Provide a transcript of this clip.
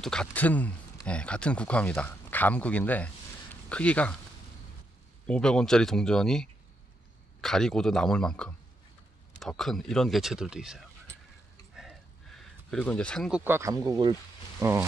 또 같은 국화입니다. 감국인데 크기가 500원짜리 동전이 가리고도 남을 만큼 더 큰 이런 개체들도 있어요. 그리고 이제 산국과 감국을